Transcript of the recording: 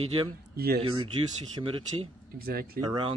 Medium, yes. You reduce the humidity. Exactly. Around.